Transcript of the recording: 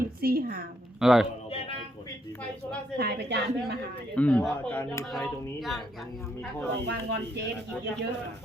ซี่หาว อะไร ถ่ายประจานพี่มหา อืม ว่าการมีไฟตรงนี้เนี่ยมันมีข้อดี บอกว่างอนเจ๊อีกเยอะๆ